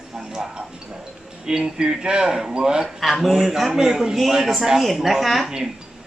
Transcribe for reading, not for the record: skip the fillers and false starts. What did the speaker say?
มันดีกว่าครับ In future work อ่ะมือครับมือคุณพี่ดิฉันเห็นนะคะ Him.